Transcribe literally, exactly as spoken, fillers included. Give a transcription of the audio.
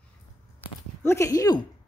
Look at you.